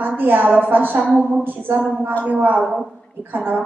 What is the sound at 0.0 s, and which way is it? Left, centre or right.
A woman's voice, right.